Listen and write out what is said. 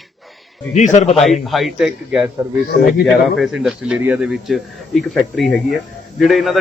जी sir, बता देंगे। Hitech gas service 11 phase industrial area دے وچ اک فیکٹری ہیگی ہے، جیہڑے ایہناں دا۔